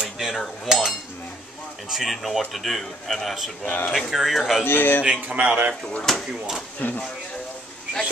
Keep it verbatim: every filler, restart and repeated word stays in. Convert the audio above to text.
Dinner at one, and she didn't know what to do. And I said, well, take care of your husband Yeah. and come out afterwards if you want.